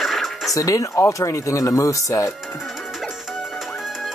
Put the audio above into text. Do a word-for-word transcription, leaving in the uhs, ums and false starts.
So they didn't alter anything in the moveset.